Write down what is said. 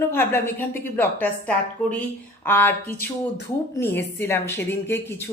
ভাবলাম এখান থেকে ব্লগটা স্টার্ট করি। আর কিছু ধূপ নিয়ে এসেছিলাম সেদিনকে, কিছু।